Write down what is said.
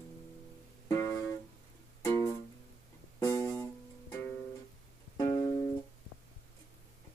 (no speech)